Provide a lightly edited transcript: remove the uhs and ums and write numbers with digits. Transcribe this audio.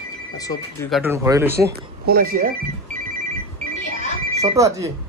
চব দুই কাৰ্টুন ভৰাই লৈছে। ফোন আহিছে ছোট হাতী।